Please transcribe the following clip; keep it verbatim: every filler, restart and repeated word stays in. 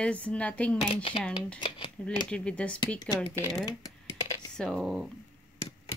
There's nothing mentioned related with the speaker there, so.